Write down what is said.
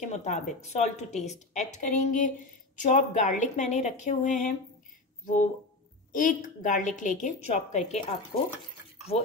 के मुताबिक salt to test add करेंगे। चॉप गार्लिक मैंने रखे हुए हैं, वो एक गार्लिक लेके चॉप करके आपको वो।